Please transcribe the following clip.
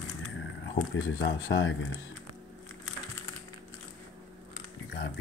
I hope this is outside, because you gotta be.